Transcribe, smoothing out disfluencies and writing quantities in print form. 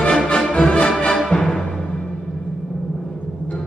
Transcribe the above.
(no speech)